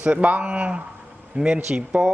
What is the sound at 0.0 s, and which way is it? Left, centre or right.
Speech, right.